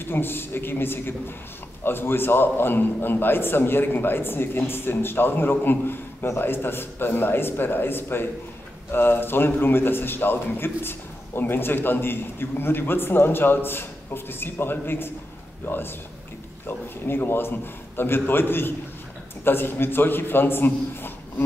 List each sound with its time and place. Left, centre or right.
0.0 s a man's voice: left